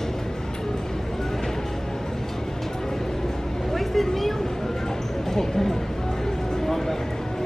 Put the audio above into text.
O este es mío.